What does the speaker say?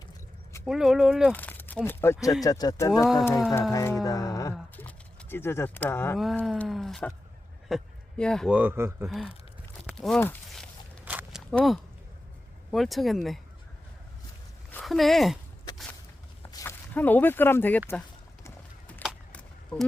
올려, 올려, 올려. 어머. 어차차차, 떨어졌다. 다행이다, 다행이다. 찢어졌다. 와. 야. 와. 와. 어. 월척했네. 크네. 한 500g 되겠다.